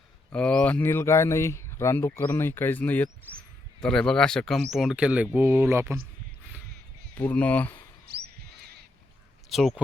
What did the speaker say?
नीलगाय नाही, रानडुक्कर नाही, काहीच नाही येत. तर हे बघा, अशा कंपाऊंड केलं आहे गोल आपण पूर्ण चौकोन.